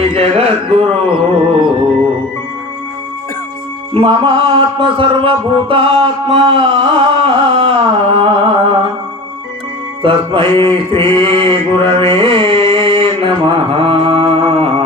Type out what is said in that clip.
జగద్గురు మమాత్మ సర్వభూతాత్మా తస్మై శ్రీ గురవే నమః.